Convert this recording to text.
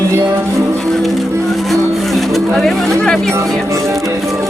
Ale ja mam naprawdę.